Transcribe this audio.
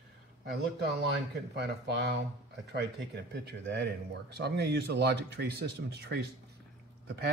I looked online, couldn't find a file. I tried taking a picture, that didn't work. So I'm going to use the LogicTrace system to trace the